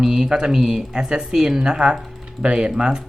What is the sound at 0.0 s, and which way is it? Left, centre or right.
Speech, centre.